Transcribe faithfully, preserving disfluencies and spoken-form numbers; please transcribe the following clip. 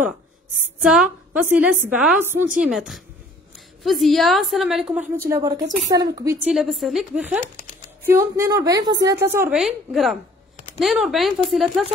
ستة فاصلة سبعة سنتيمتر. فوزيه، السلام عليكم ورحمة الله وبركاته. السلام كبيتي، لاباس عليك؟ بخير. فيهم اثنين وأربعين فاصلة ثلاثة وأربعين غرام، اثنين وأربعين فاصلة ثلاثة.